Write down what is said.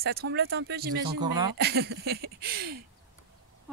Ça tremblote un peu, j'imagine. Encore là?